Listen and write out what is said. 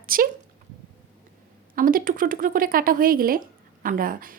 আমাদের টুকরো টুকরো করে কাটা হয়ে গেলে আমরা